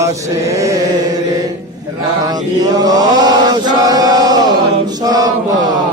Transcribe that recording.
রে রাখিও শয়ন।